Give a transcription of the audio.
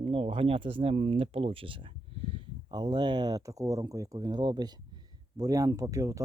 Ну, ганяти з ним не вийде. Але таку оранку, яку він робить, бур'ян по півтора.